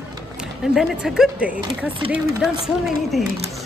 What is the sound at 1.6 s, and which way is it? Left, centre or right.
Speech, centre.